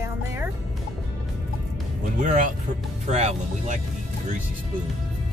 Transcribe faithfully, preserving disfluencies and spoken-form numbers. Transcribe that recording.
Down there. When we're out traveling, we like to eat greasy spoons.